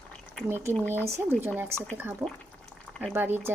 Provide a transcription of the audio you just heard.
মেয়েকে নিয়ে এসে দুজন একসাথে খাবো। আর বাড়ির।